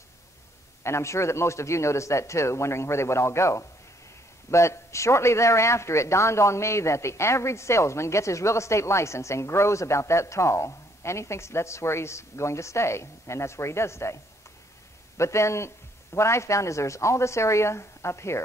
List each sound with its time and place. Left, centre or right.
0.8 s a man's voice: left